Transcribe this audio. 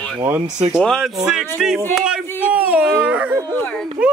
160.4.